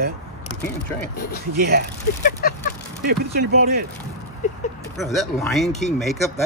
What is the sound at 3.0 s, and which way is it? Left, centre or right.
Speech, right.